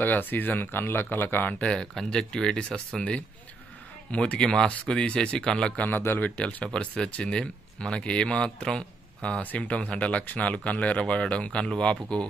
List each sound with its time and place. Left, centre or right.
0.0 s speech: left
1.8 s speech: centre
5.9 s speech: left; by 12.0 s centre